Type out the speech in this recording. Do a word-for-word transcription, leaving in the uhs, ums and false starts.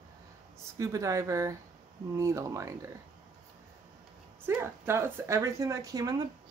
Scuba diver, needle minder. So yeah, that's everything that came in the